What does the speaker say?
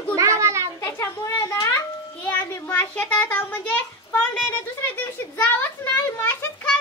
त्याच्यामुळे ना हे आम्ही माशात आता म्हणजे पाहुण्याने दुसऱ्या दिवशी जावंच नाही, माशात.